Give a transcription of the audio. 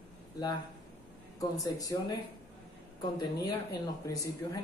Las concepciones contenidas en los principios.